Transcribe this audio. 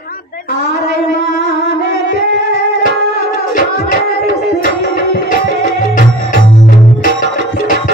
आरे माने।